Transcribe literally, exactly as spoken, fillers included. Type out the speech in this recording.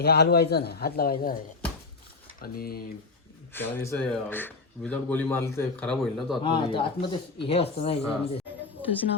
हे हलवायचं नाही, हात लावायचा नाही. आणि त्याला असं विदाऊट गोळी मारली तर खराब होईल ना तो आतमध्ये. हा, तर आतमध्ये हे असतं ना ह्याच्यामध्ये. तुझं नाव.